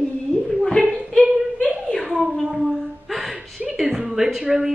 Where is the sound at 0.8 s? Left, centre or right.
Left.